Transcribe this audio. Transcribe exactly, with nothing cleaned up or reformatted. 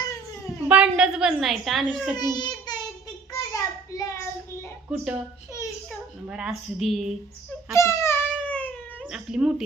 भांडणच बंद नाही तर अनुष्काची. कुठं? बरं, असू दे. आपली आपली मोठी.